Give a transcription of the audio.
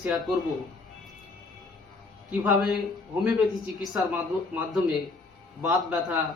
Share করব কিভাবে homeopathy চিকিৎসার মাধ্যমে বাত ব্যথা।